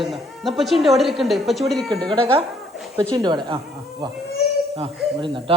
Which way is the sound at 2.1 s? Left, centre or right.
Centre.